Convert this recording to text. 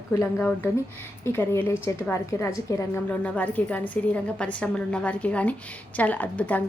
అనుకూలంగా ఉంటుంది. ఇక రియల్ ఎస్టేట్ వారికి, రాజకీయ రంగంలో ఉన్న వారికి కానీ, సినీ రంగ పరిశ్రమలు ఉన్న వారికి కానీ చాలా అద్భుతంగా.